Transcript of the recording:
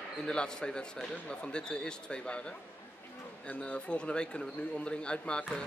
In de laatste twee wedstrijden, waarvan dit de eerste twee waren. En volgende week kunnen we het nu onderling uitmaken.